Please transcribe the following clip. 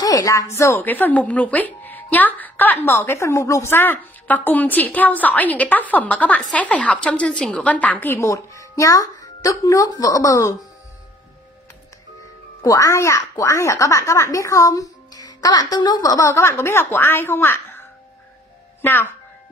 Thể là dở cái phần mục lục ấy nhá. Các bạn mở cái phần mục lục ra và cùng chị theo dõi những cái tác phẩm mà các bạn sẽ phải học trong chương trình ngữ văn 8 kỳ 1 nhá. Tức nước vỡ bờ. Của ai ạ? Của ai ạ các bạn? Các bạn biết không? Các bạn Tức nước vỡ bờ các bạn có biết là của ai không ạ? Nào.